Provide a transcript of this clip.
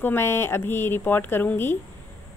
को मैं अभी रिपोर्ट करूँगी।